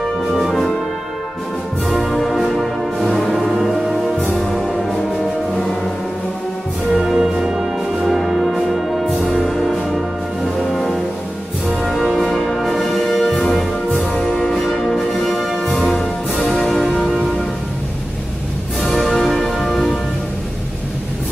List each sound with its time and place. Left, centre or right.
0.0 s music: centre
1.9 s music: centre
4.4 s music: centre
6.9 s music: centre
13.9 s music: centre
14.3 s music: centre
18.8 s music: centre